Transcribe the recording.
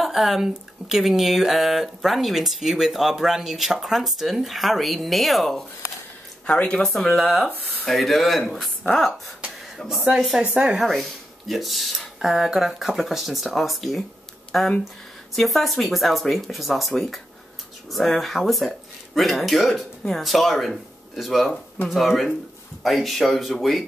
Giving you a brand new interview with our brand new Chuck Cranston, Harry Neale. Harry, give us some love. How you doing? What's up? So, Harry. Yes. Got a couple of questions to ask you. So your first week was Aylesbury, which was last week. Right. So how was it? Really good. Yeah. Tiring as well. Tiring. 8 shows a week.